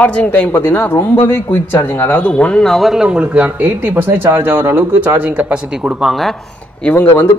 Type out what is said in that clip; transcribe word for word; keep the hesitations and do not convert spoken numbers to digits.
Charging time பார்த்தீங்கன்னா ரொம்பவே quick charging, அதாவது ஒன் ஹவரில் உங்களுக்கு eighty percentage charge ஆகிற அளவுக்கு சார்ஜிங் கெப்பாசிட்டி கொடுப்பாங்க. இவங்க வந்து.